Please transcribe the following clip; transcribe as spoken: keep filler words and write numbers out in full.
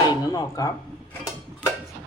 എന്ന് നോക്കാം.